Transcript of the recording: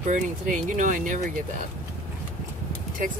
Burning today, and you know I never get that. Texas.